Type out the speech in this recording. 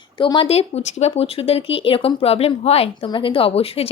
তোমাদের পুচকি বা পুচকুদের কি এরকম প্রবলেম হয়? তোমরা কিন্তু অবশ্যই।